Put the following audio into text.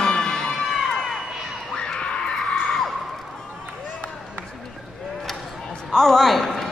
All right.